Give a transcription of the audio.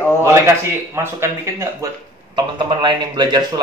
Boleh kasih masukan dikit nggak buat teman-teman lain yang belajar sulap?